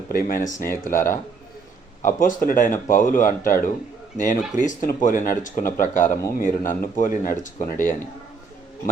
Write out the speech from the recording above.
ప్రియమైన స్నేహితులారా, అపోస్తలుడైన పౌలు అంటాడు, నేను క్రీస్తును పోలి నడుచుకున్న ప్రకారము మీరు నన్ను పోలి నడుచుకునడి అని.